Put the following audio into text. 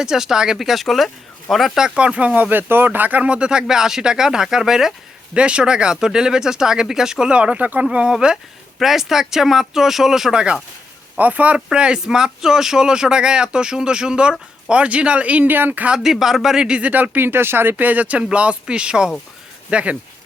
চার্জটা আগে বিকাশ করলে অর্ডারটা কনফার্ম হবে। তো ঢাকার মধ্যে থাকবে 80 টাকা, ঢাকার বাইরে 150 টাকা। তো ডেলিভারি চার্জটা আগে বিকাশ করলে অর্ডারটা কনফার্ম হবে। প্রাইস থাকছে মাত্র 1600 টাকা, অফার প্রাইস মাত্র 1600 টাকায় এত সুন্দর সুন্দর অরিজিনাল ইন্ডিয়ান খাদি বারবারি ডিজিটাল প্রিন্টের শাড়ি পেয়ে যাচ্ছেন ব্লাউজ পিস সহ। দেখেন।